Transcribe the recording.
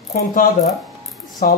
Kontağı da sağlam.